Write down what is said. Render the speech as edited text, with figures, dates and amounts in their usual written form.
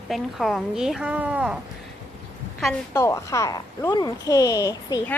เป็นของยี่ห้อ คันโตะค่ะ รุ่น K45